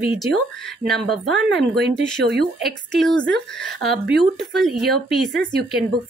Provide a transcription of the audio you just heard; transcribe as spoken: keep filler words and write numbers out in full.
Video number one, I'm going to show you exclusive uh, beautiful ear pieces you can book.